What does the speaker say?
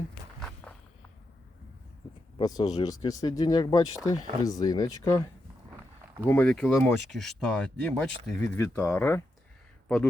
Пасажирське сидіння, як бачите, резиночка. Гумові килимочки штатні, бачите, від Вітара.